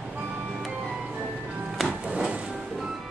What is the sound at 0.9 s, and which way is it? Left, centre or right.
Music, centre.